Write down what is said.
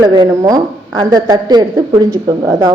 வேணுமோ அந்த தட்டு எடுத்து புழிஞ்சுக்கோங்க. அது.